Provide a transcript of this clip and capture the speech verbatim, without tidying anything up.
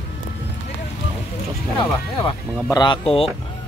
Sus, mga, mga barako.